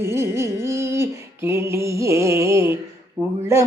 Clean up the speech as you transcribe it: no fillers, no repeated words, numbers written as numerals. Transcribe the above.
கிளியே உள்ள.